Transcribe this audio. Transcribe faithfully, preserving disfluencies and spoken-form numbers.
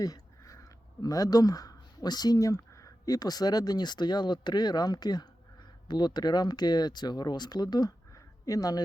Медом осіннім. І посередині стояло три рамки, було три рамки цього розплоду. І на